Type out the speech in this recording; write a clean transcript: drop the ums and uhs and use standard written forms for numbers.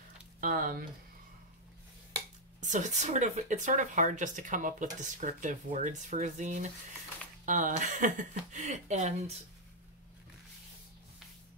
So it's sort of hard just to come up with descriptive words for a zine. And